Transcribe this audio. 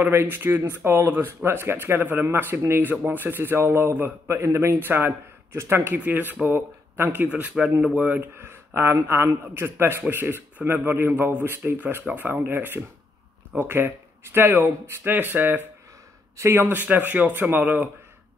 Moderating students, all of us, let's get together for a massive knees up once this is all over. But in the meantime, just thank you for your support. Thank you for spreading the word. And just best wishes from everybody involved with Steve Prescott Foundation. Okay, stay home, stay safe. See you on the Steph Show tomorrow.